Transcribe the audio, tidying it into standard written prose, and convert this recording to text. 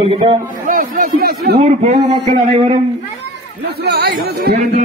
ஊர் பொதுமக்கள் அனைவரும்.